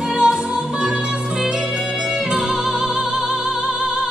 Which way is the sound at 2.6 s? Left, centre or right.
Centre.